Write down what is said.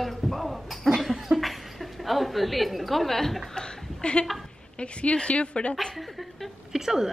Jeg håper lyden kommer. Excuse you for that. Fiksa du det?